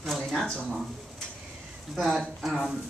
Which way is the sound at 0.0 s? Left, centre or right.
Centre.